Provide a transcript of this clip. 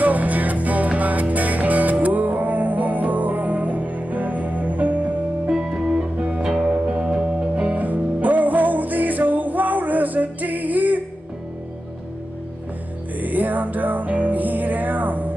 Soldier for my pay. Oh, these old waters are deep and I'm heating.